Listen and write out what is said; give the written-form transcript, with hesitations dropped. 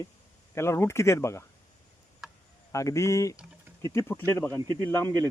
त्याला रूट किती आहेत बघा, अगदी किती फुटलेत बघा आणि किती लांब गेले.